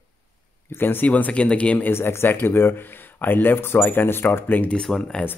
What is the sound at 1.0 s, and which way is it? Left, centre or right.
Speech, left.